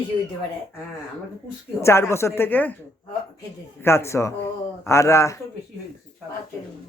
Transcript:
হইতে পারে। হ্যাঁ, আমার তো পুষ্টি। 4 বছর থেকে খেতেছি। খাচ্ছ। আর বেশি হয়ে গেছে। 5।